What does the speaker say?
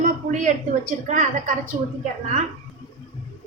புளி எடுத்து வச்சுருக்கேன், அதை கரைச்சி ஊற்றிக்கிறலாம்.